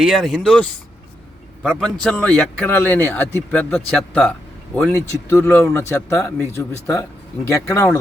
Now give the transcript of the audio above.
Dear Hindus, ప్రపంచంలో ఎక్కడా లేని అతి పెద్ద చెత్త, ఓన్లీ చిత్తూరులో ఉన్న చెత్త మీకు చూపిస్తా, ఇంకెక్కడా ఉండదు.